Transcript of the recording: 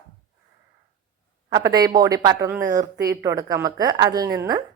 അപ്പോൾ ദേ ബോഡി പാർട്ടൊന്ന് നീർത്തി ഇട്ട് കൊടുക്കാം നമുക്ക്. അതിൽ നിന്ന്